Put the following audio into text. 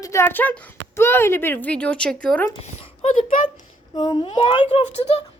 Derken böyle bir video çekiyorum. Hadi ben Minecraft'ta da.